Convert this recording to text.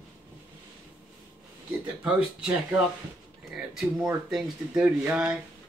Get the post checkup. I got two more things to do to the eye.